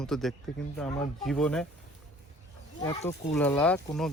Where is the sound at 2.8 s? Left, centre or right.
Centre.